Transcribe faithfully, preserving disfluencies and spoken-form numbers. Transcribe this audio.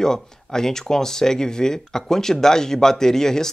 Ó, a gente consegue ver a quantidade de bateria restante.